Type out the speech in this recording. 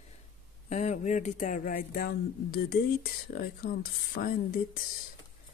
Where did I write down the date? I can't find it.